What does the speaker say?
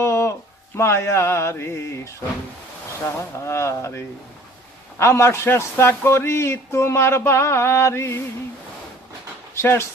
মায়ারি সংসারে। আমার চেষ্টা করি তোমার বাড়ি, শেষ।